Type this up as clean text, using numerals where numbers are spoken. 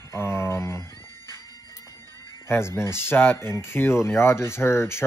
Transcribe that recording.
Has been shot and killed. And y'all just heard